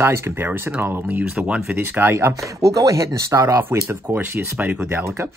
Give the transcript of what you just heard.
Size comparison, and I'll only use the one for this guy. We'll go ahead and start off with, of course, your Spidicodelica.